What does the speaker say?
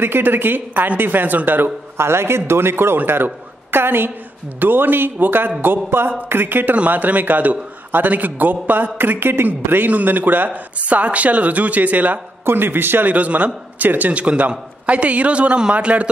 క్రికెటర్కి anti fans ఉంటారు, అలాగే ధోనికి కూడా ఉంటారు. కానీ ధోని ఒక గొప్ప క్రికెటర్ మాత్రమే కాదు, అతనికి గొప్ప క్రికెటింగ్ బ్రెయిన్ ఉందని కూడా సాక్ష్యాలు రుజువు చేసేలా కొన్ని విషయాలు ఈరోజు మనం చర్చించుకుందాం. అయితే ఈరోజు మనం మాట్లాడుతూ